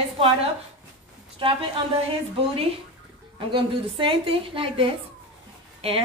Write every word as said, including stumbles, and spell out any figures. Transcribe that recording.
This part up, strap it under his booty. I'm gonna do the same thing like this. And